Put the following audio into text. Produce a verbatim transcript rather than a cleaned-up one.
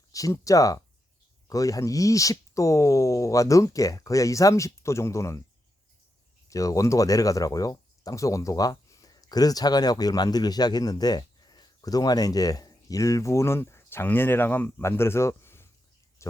진짜 거의 한 이십 도가 넘게 거의 이십, 삼십 도 정도는 저 온도가 내려가더라고요. 땅속 온도가. 그래서 착안해 갖고 이걸 만들기 시작했는데, 그동안에 이제 일부는 작년에랑은 만들어서.